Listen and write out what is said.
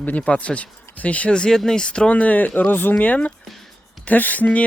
By nie patrzeć. W sensie z jednej strony rozumiem, też nie.